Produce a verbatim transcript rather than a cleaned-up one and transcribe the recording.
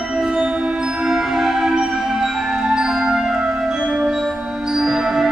(no speech)